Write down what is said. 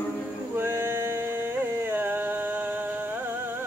Quê.